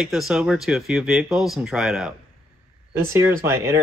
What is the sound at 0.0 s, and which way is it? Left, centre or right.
Speech, centre.